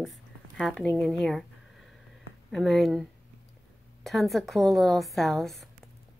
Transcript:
Happening in here. I mean, tons of cool little cells.